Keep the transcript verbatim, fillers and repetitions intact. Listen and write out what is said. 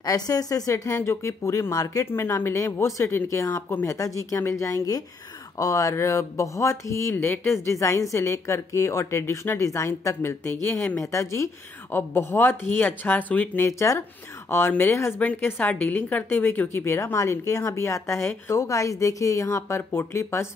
ऐसे ऐसे सेट हैं जो कि पूरे मार्केट में ना मिले, वो सेट इनके यहाँ आपको मेहता जी के यहाँ मिल जाएंगे। और बहुत ही लेटेस्ट डिज़ाइन से लेकर के और ट्रेडिशनल डिज़ाइन तक मिलते हैं। ये हैं मेहता जी और बहुत ही अच्छा स्वीट नेचर। और मेरे हस्बैंड के साथ डीलिंग करते हुए, क्योंकि मेरा माल इनके यहाँ भी आता है। तो गाइस देखिए यहाँ पर पोटली पर्स।